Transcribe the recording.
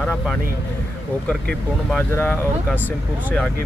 सारा पानी होकर के पूर्ण माजरा और कासिमपुर से आगे